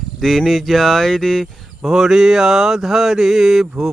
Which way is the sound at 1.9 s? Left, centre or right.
Centre.